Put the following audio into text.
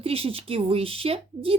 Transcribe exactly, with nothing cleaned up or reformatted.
Трішечки вище.